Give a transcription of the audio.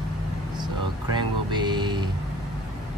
So crane will be.